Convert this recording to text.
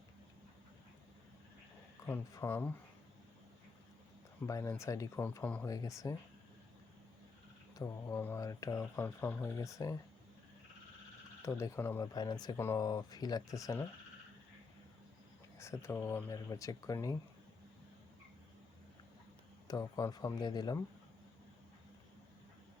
Confirm, Binance ID confirm হয়ে গেছে। তো আমার এটা কনফার্ম হয়ে গেছে। তো দেখুন, আমার বাইন্যান্সে কোনো ফি লাগতেছে না, ঠিক আছে। তো আমি একবার চেক করে নিই। তো কনফার্ম দিয়ে দিলাম।